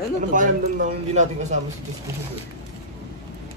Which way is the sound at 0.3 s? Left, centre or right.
Right.